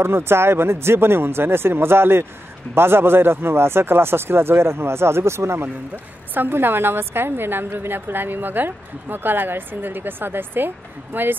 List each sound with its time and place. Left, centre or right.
0.0 s a woman's voice: right
6.3 s a woman's voice: right